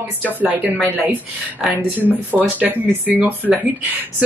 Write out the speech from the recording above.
Missed a flight in my life, and this is my first time missing a flight. So.